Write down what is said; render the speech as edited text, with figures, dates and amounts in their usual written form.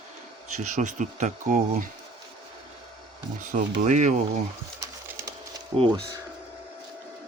Чи щось тут такого особливого. Ось.